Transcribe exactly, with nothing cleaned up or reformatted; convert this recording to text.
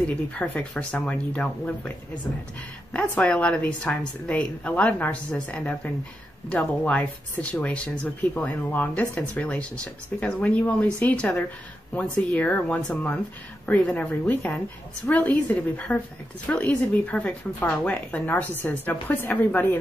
To be perfect for someone you don't live with, isn't it? That's why a lot of these times they, a lot of narcissists end up in double life situations with people in long distance relationships, because when you only see each other once a year or once a month or even every weekend, it's real easy to be perfect. It's real easy to be perfect from far away. The narcissist puts everybody in